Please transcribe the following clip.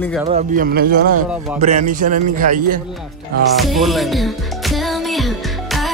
नहीं कर रहा। अभी हमने जो है ना बिरयानी शरियानी खाई है। हाँ, फुल है। Tell me how.